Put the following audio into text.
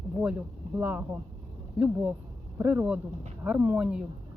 Волю, благо, любов, природу, гармонію.